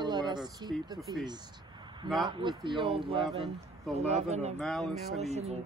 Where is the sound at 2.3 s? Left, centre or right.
Centre.